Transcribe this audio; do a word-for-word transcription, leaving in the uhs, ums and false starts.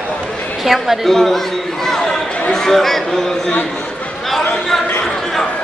Can't let it up. Abdulaziz. Yusuf Abdulaziz.